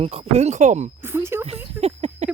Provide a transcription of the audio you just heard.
ผึ้งขม